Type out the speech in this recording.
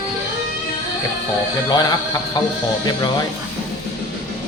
เก็บขอบเรียบร้อยนะครับ พับเข้าขอบเรียบร้อย